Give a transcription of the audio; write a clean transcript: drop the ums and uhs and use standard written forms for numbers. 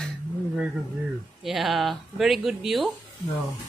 Very good view. Yeah, very good view. No.